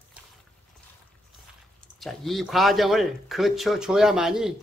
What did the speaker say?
자, 이 과정을 거쳐줘야만이